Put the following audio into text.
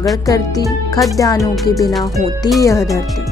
करती, खाद्यान्नों के बिना होती यह धरती।